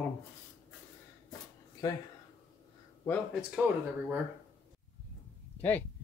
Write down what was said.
Okay, well, it's coated everywhere. Okay.